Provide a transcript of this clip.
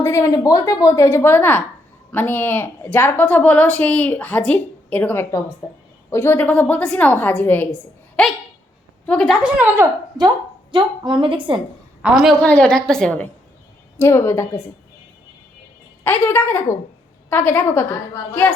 দিয়ে মানে বলতে বলতে ওই যে বলে না, মানে যার কথা বলো সেই হাজির, এরকম একটা অবস্থা। ওই যে ওদের কথা বলতেছি না, ও হাজির হয়ে গেছে। এই তোমাকে ডাকতেছে না, যাও যাও যাও। আমার মেয়ে দেখছেন, আমার মেয়ে ওখানে যাও ডাকতেছে, এভাবে এভাবে ডাকতেছে। এই তুমি কাকে ডাকো, কাকে ডাকো, কাকে কে?